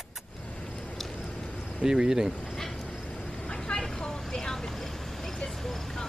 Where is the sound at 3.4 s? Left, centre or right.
Left.